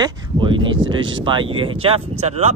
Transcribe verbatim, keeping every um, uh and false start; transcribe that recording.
All you need to do is just buy a U H F and set it up.